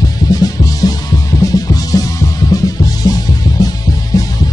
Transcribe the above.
(no speech)